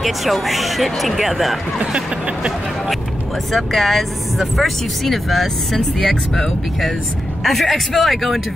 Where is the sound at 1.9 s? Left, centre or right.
Centre.